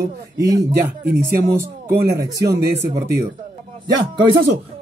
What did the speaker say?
Y ya, iniciamos con la reacción de este partido. ¡Ya! ¡Cabezazo!